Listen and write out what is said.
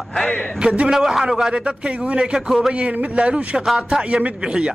Kadibna waxaan ogaaday dadkaygu inay ka kooban yihiin mid laaluushka qaata iyo mid bixiya.